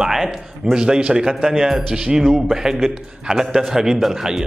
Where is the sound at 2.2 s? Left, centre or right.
Centre.